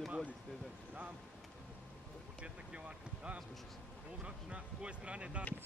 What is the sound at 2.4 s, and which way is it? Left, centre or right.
Speech, centre.